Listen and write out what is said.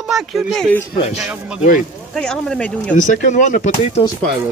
And it stays fresh. Wait. Kan je allemaal ermee doen, joh. The second one, a potato spiral.